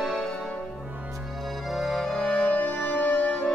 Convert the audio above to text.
(no speech)